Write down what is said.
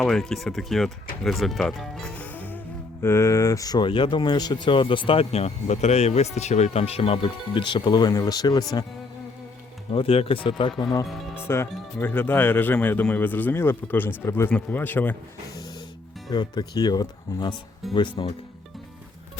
Якийсь отакий от результат. Що, я думаю, що цього достатньо. Батареї вистачило і там ще, мабуть, більше половини лишилося. От якось отак воно все виглядає. Режими, я думаю, ви зрозуміли, потужність приблизно побачили. І от такий от у нас висновок.